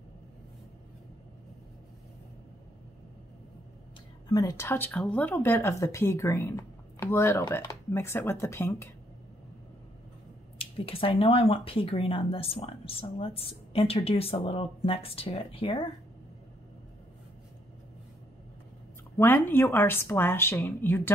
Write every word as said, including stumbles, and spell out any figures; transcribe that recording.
I'm gonna touch a little bit of the pea green, a little bit, mix it with the pink, because I know I want pea green on this one. So let's introduce a little next to it here. When you are splashing, you don't